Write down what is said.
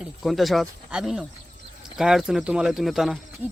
कोणत्या शाळेत? अभिनव. काय अडचण आहे तुम्हाला इथून येताना?